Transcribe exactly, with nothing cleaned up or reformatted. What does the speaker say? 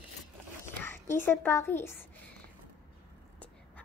Diese Paris.